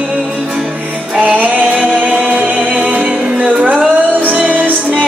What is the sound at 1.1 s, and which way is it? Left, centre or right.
A capella, right.